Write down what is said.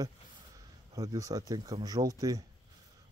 Родился оттенком желтый.